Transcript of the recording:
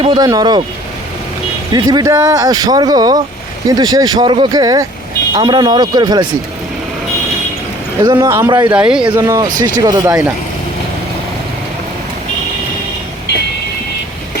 বোধহয় নরক। পৃথিবীটা স্বর্গ, কিন্তু সেই স্বর্গকে আমরা নরক করে ফেলেছি। এজন্য আমরাই দায়ী, এজন্য সৃষ্টিগত দায়ী না।